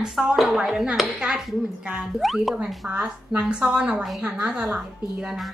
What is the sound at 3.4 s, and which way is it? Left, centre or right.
A woman's voice, centre.